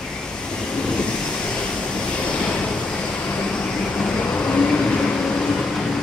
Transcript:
(no speech)